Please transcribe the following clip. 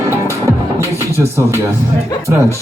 Niech idzie sobie. Precz.